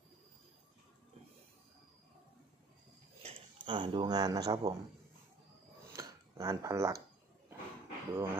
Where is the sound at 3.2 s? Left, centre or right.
Right.